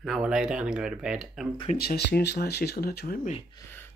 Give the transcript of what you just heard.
And I will lay down and go to bed. And Princess seems like she's going to join me.